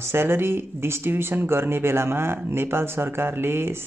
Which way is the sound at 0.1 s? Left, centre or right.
Right.